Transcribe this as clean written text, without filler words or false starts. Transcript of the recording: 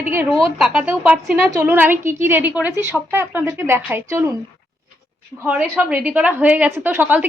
এদিকে রোদ, তাকাতেও পারছি না। চলুন আমি কি কি রেডি করেছি সবটাই আপনাদেরকে দেখাই। চলুন, ঘরে সব রেডি করা হয়ে গেছে। তো সকাল থেকে।